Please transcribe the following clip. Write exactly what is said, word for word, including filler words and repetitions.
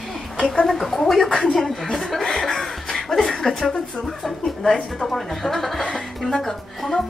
結果なんかこういう感じなんじゃないですか。私なんかちょうどつま先が大事なところにあった。でもなんかこの。